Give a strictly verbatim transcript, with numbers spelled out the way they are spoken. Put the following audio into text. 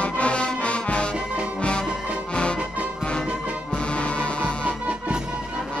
(no speech)